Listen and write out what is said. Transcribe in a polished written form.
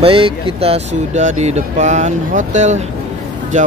Baik, kita sudah di depan Hotel Jawa.